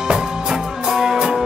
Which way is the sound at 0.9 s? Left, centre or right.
Centre.